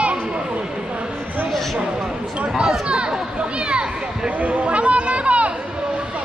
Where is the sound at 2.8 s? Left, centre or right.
Right.